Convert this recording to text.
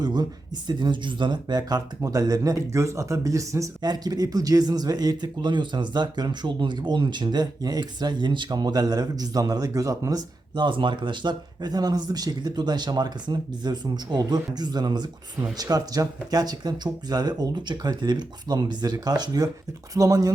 Uygun istediğiniz cüzdanı veya kartlık modellerine göz atabilirsiniz. Eğer ki bir Apple cihazınız ve AirTag kullanıyorsanız da görmüş olduğunuz gibi onun içinde yine ekstra yeni çıkan modellere ve cüzdanlara da göz atmanız lazım arkadaşlar. Evet, hemen hızlı bir şekilde Dodensha markasının bizlere sunmuş olduğu cüzdanımızı kutusundan çıkartacağım. Gerçekten çok güzel ve oldukça kaliteli bir kutulama bizleri karşılıyor. Evet, kutulamanın yanı